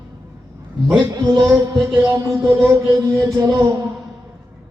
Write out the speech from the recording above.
মৃত্যুলোক থেকে অমৃত লোকে নিয়ে চলো।